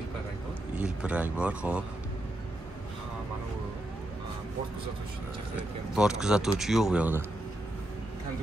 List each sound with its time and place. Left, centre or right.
1.0 s speech: centre
5.6 s speech: centre